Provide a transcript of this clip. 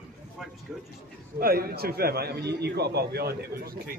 Well, it was good. Just Well, to be fair, mate, I mean, you've got a bowl behind it, which was the key.